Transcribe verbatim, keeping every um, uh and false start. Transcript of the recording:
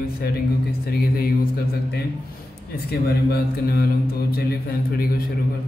Setting को किस तरीके से यूज़ कर सकते हैं, इसके बारे में बात करने वाला हूँ। तो चलिए फ्रेंड्स, वीडियो को शुरू करते हैं।